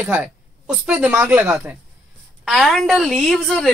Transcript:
लिखा है उस पर दिमाग लगाते हैं। And leaves.